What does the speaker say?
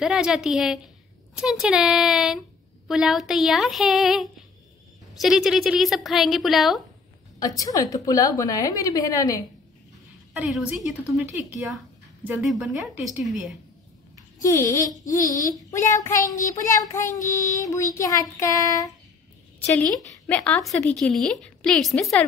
कर आ जाती है। छन छन, पुलाव तैयार है। चलिए चलिए चलिए, सब खाएंगे पुलाव। अच्छा, तो पुलाव बनाया है मेरी बहना ने। अरे रोजी, ये तो तुमने ठीक किया, जल्दी बन गया, टेस्टी भी है। ये पुलाव खाएंगी, पुलाव खाएंगी बुई के हाथ का। चलिए मैं आप सभी के लिए प्लेट्स में सर्व।